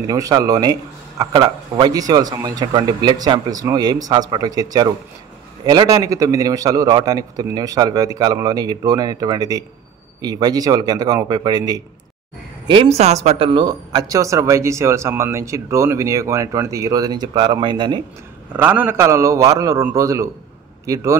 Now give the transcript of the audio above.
నిమిషాల్లోనే అక్కడ వైద్య సేవలకు సంబంధించినటువంటి బ్లడ్ శాంపిల్స్ను ఎయిమ్స్ హాస్పిటల్కి చేర్చారు. వెళ్ళడానికి 9 నిమిషాలు, రావడానికి 9 నిమిషాల వ్యవధి కాలంలోనే ఈ డ్రోన్ అనేటువంటిది ఈ వైద్య సేవలకు ఎంతగానో ఉపయోగపడింది. ఎయిమ్స్ హాస్పిటల్లో అత్యవసర వైద్య సేవలకు సంబంధించి డ్రోన్ వినియోగం అనేటువంటిది ఈ రోజు నుంచి ప్రారంభమైందని, రానున్న కాలంలో వారంలో 2 రోజులు ఈ డ్రోన్.